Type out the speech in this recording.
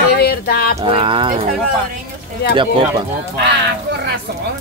De verdad, pues. Ah. Es salvadoreño. De Apopa. Ah, con razón.